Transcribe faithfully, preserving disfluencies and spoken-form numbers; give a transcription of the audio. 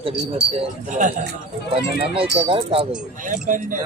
పన్నెండు అన్న అయితే కానీ కాదు.